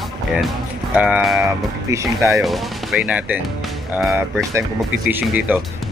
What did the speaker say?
Ayan. Mag-fishing tayo. Try natin. First time ko mag-fishing dito.